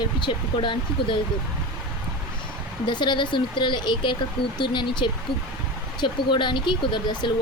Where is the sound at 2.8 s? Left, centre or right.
Left.